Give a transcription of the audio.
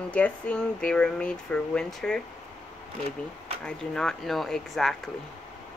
I'm guessing they were made for winter. Maybe. I do not know exactly.